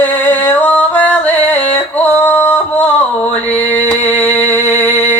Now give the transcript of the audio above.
У великому лісі.